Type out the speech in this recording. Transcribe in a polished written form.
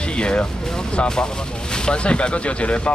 四个啊，300，全世界阁招一个。